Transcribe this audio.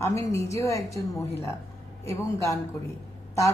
আমি নিজেও একজন মহিলা এবং গান করি। তার।